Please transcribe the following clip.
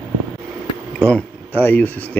Bom, tá aí o sistema.